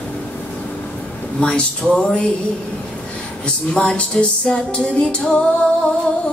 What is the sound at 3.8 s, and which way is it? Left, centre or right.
Music, centre.